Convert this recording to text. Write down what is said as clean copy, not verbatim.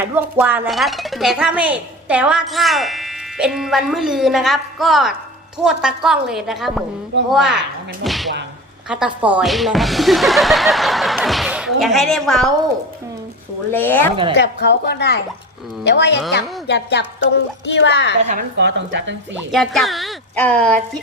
ด้วงกวางนะครับ แต่ว่าถ้าเป็นวันมื้อลือนะครับ ก็โทษตากล้องเลยนะครับผมเพราะว่า มันด้วงกวาง คาตาฟอยนะครับ อยากให้ได้เว้า ศูนย์แล้วจับเขาก็ได้ แต่ว่าอย่าจับตรงที่ว่า แต่ถ้ามันกอต้องจับจังสี่ อย่าจับ ที่